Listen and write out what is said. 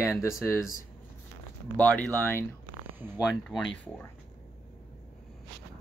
And this is Bodyline 124.